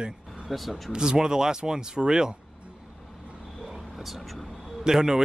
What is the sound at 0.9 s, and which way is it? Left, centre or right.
Speech, centre.